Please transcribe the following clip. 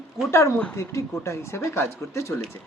কোটার মধ্যে একটি কোটা হিসেবে কাজ করতে চলেছে।